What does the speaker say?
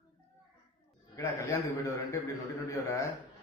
எங்கடா கல்யாணத்துக்கு போயிட்டு வரேன்ட்டு இப்படி நொடி நொடி வர?